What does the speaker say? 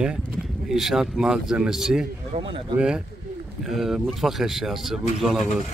İnşaat malzemesi ve mutfak eşyası, buzdolabı.